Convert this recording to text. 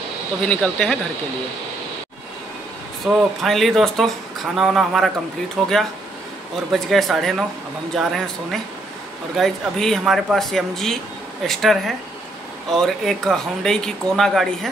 तो भी निकलते हैं घर के लिए। सो फाइनली दोस्तों खाना वाना हमारा कंप्लीट हो गया और बज गए 9:30। अब हम जा रहे हैं सोने। और गाइज अभी हमारे पास MG ester है और एक हुंडई की कोना गाड़ी है।